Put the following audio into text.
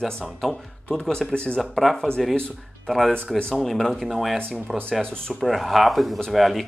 Então, tudo que você precisa para fazer isso está na descrição. Lembrando que não é assim um processo super rápido, que você vai ali,